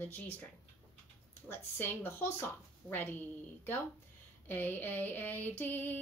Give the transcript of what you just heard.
The G string. Let's sing the whole song. Ready, go. A, A, A, D,